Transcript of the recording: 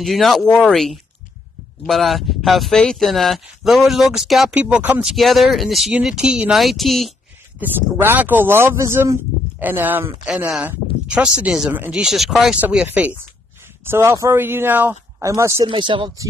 Do not worry, but have faith, and those Locust Gap people come together in this unity, this radical loveism, and trustism in Jesus Christ that we have faith. So without further ado now, I must send myself up to